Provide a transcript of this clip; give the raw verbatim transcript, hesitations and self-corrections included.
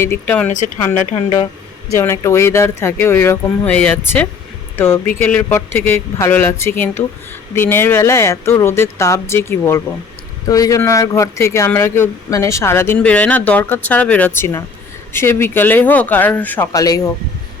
এদিকটা মনে হচ্ছে ঠান্ডা ঠান্ডা, যেমন একটা ওয়েদার থাকে ওই রকম হয়ে যাচ্ছে। তো বিকেলের পর থেকে ভালো লাগছে, কিন্তু দিনের বেলা এত রোদের তাপ যে কি বলবো। তো ওই জন্য আর ঘর থেকে আমরা কেউ মানে সারাদিন বেরোয় না, দরকার ছাড়া বেরোচ্ছি না, সে বিকেলেই হোক আর সকালেই হোক।